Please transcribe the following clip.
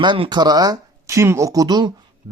Men kara'a, kim okudu?